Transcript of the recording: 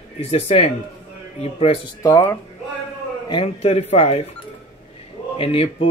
It's the same. You press star and 35 and you put.